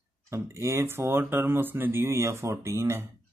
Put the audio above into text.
अब A4 term उसने दी हुई है 14 है।